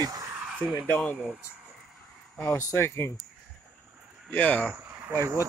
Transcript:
To McDonald's. I was thinking, yeah, like what